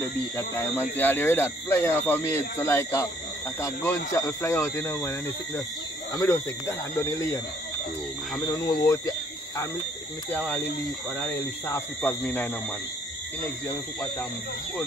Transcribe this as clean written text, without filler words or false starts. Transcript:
The beat that time and say all the that fly off of me, so like a gunshot will fly out, you know, man, and they sit there. And I just say, God, I done the lane. And I don't know about it. And me say I want to leave, and I really soft slippers me now, man. The next day I foot bottom.